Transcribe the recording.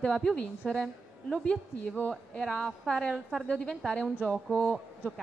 Poteva più vincere, l'obiettivo era farlo diventare un gioco giocato.